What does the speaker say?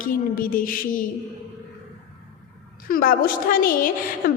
বিদেশি। বাবুস্থানে।